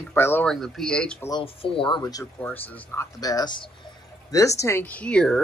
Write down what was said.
By lowering the pH below 4, which of course is not the best. This tank here.